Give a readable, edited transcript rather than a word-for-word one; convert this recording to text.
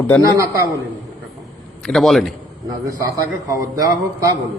দেননি? না না, তা বলিনি এরকম। এটা বলেনি? না, যে চাচাকে খবর দেওয়া হোক তা বলিনি।